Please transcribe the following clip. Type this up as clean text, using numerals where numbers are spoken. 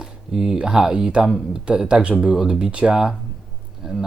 I tam także były odbicia.